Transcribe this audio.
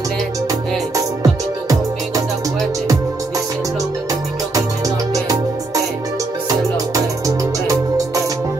Ey, pa' que tú conmigo te acuestes. Díselo que te digo que el menor, ey, ey, díselo, ey, ey, ey.